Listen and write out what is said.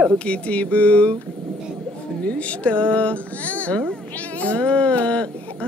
Okie Tibu. Fanushta. Huh?